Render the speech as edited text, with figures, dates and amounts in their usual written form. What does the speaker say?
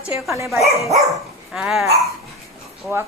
ওখানে বাড়িতে। হ্যাঁ, ও।